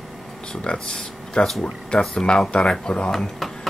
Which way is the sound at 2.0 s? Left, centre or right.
Centre.